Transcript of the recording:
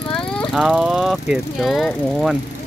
Oh, gitu, muhun.